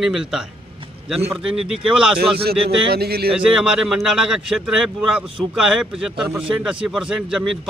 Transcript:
नहीं मिलता है। जनप्रतिनिधि केवल आश्वासन देते हैं। ऐसे ही हमारे मंडाना का क्षेत्र है, पूरा सूखा है, 75% 80% जमीन।